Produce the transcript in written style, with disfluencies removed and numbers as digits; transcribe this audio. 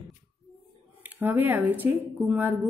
હવે આવે છે કુમારગુપ્ત.